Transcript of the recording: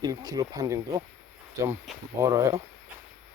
1km 반 정도 좀 멀어요.